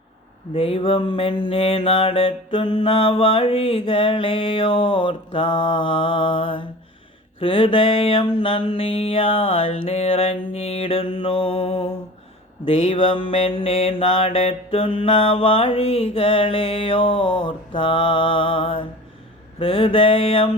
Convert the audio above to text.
ദൈവം എന്നെ നടത്തുന്ന വഴികളെ ഓർത്താൽ ഹൃദയം നന്ദിയാൽ നിറഞ്ഞിടുന്നു. ദൈവം എന്നെ നടത്തുന്ന വഴികളെ ഓർത്താൽ ഹൃദയം.